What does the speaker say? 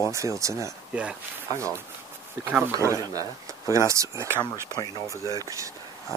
Cornfields, isn't it? Yeah. Hang on. The camera. In there. We're gonna have to. The camera's pointing over there.